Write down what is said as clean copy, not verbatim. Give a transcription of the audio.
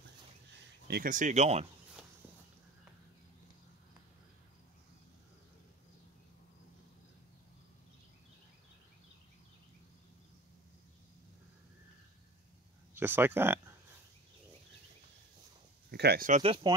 You can see it going. Just like that. Okay, so at this point,